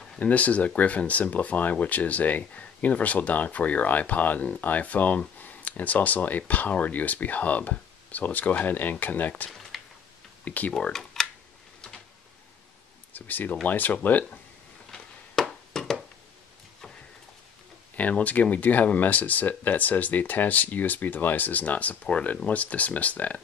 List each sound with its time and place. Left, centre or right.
0.2 s speech: left
9.5 s a sound: centre
10.4 s speech: left
10.8 s speech: centre
13.1 s speech: left
14.9 s a sound: centre
17.9 s speech: left